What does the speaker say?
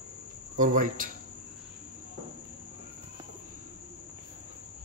और वाइट।